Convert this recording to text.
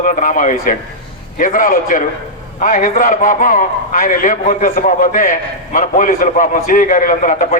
Drama వేశాడు. హిజ్రాలు వచ్చారు. ఆ హిజ్రాలు పాపం ఆయన లేపుకొని తీసుకుపోతే మన పోలీసులు పాపం సిఐ గారు అందరూ అడ్డపడి.